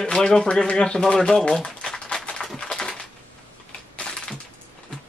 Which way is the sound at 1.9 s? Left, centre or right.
Centre.